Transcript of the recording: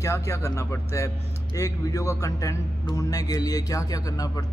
क्या क्या करना पड़ता है, एक वीडियो का कंटेंट ढूंढने के लिए क्या क्या करना पड़ता।